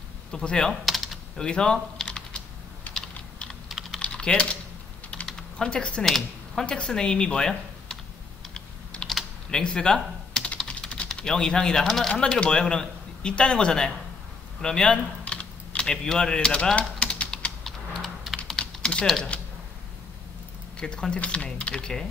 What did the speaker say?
또 보세요. 여기서 get context name. context name이 뭐예요? length가 0 이상이다. 한마디로 뭐예요? 그러면 있다는 거잖아요. 그러면 앱 URL에다가 붙여야죠. get context name 이렇게.